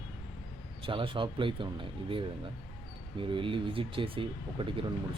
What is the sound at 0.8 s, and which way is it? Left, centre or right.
Speech, centre.